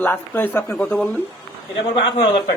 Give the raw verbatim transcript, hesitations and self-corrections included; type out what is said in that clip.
Last price আপনি কত বললেন? এটা পড়বে আঠারো হাজার টাকা।